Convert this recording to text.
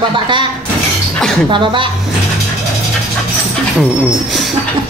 Baba ka. Bababa.